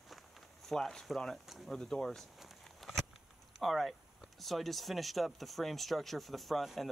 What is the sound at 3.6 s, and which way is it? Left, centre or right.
Speech, centre.